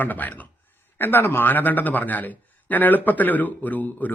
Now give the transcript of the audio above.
മാനദണ്ഡമായിരുന്നു. എന്താണ് മാനദണ്ഡം എന്ന് പറഞ്ഞാൽ, ഞാൻ എളുപ്പത്തിൽ ഒരു ഒരു ഒരു